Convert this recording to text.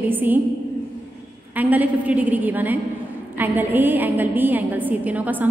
ABC, angle A 50 degree given है, angle A, angle B, angle C तीनों का सम।